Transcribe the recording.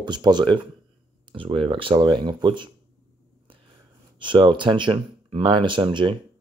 Up is positive as we're accelerating upwards. So tension minus mg.